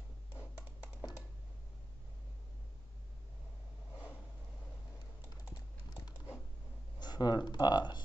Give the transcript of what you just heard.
For us.